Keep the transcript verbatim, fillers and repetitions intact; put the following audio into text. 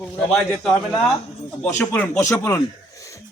সবাই যেতে হবে না, বসে পড়ুন, বসে পড়ুন।